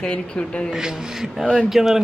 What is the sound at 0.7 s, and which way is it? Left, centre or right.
Speech, centre.